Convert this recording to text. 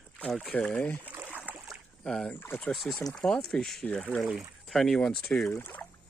Okay. I see some crawfish here, really tiny ones too.